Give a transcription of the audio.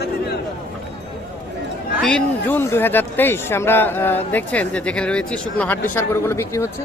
3 June 2023। আমরা দেখছেন যে যেখানে রয়েছে শুকনো হাড্ডিসার গরুগুলো বিক্রি হচ্ছে।